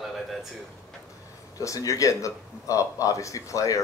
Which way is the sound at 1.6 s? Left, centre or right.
Left.